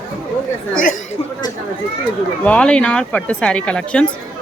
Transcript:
வாழைநார் பட்டு saree collections.